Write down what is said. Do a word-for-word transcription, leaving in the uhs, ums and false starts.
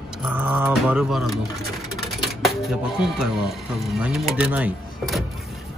あー、バルバラド。やっぱ今回は多分何も出ない。